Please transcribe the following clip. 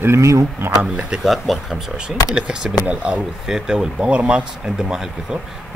ال mu معامل الاحتكاك 0.25. يقول لك احسب لنا ال L وال theta وال power max عندما هالكثر.